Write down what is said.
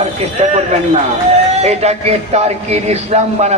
চেষ্টা করবেন না, এটাকে টার্কির ইসলাম বানা।